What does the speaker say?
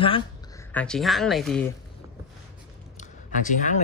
Hãng. Hàng chính hãng này thì hàng chính hãng.